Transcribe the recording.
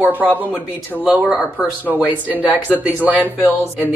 Problem would be to lower our personal waste index, that these landfills and